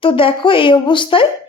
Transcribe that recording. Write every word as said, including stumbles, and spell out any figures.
তো দেখো, এই অবস্থায়।